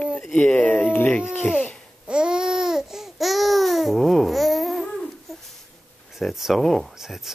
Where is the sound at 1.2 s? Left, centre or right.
Centre.